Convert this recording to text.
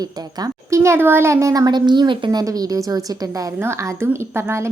ഇട്ടേക്കാം. പിന്നെ അതുപോലെ തന്നെ നമ്മുടെ മീൻ വെട്ടുന്നതിന്റെ വീഡിയോ ചോദിച്ചിട്ടുണ്ടായിരുന്നു. അതും ഈ പറഞ്ഞ പോലെ.